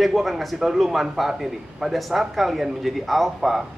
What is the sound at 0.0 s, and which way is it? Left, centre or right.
A man's voice, centre.